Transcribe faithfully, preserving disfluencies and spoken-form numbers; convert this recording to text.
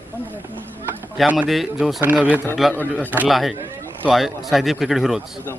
त्यामध्ये जो संघ विजेता ठरला ठरला आहे तो आहे साईदीप क्रिकेट हिरोज.